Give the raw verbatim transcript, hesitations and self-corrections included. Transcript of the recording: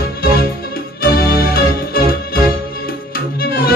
(no speech)